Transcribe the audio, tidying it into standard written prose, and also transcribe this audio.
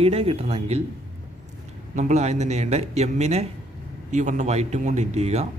Day കിട്ടണമെങ്കിൽ നമ്മൾ ആദ്യം തന്നെ ചെയ്യേണ്ട എമ്മിനെ ഈ പറഞ്ഞ വൈറ്റും കൊണ്ട് ഇൻറ്റു ചെയ്യുക.